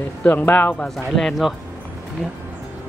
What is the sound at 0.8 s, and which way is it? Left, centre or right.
Speech, centre.